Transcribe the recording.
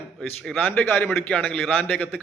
ഇറാന്റെ കാര്യം എടുക്കുകയാണെങ്കിൽ ഇറാന്റെ അകത്ത്